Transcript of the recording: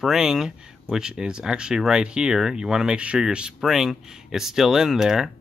Spring, which is actually right here. You want to make sure your spring is still in there.